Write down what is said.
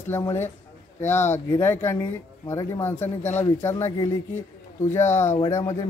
असल्यामुळे त्या गिरायकांनी, मराठी माणसांनी त्याला विचारणा केली की तुझ्या वड्यामध्ये.